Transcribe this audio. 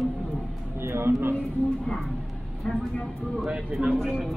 Iya, ono. Kayak dinamo.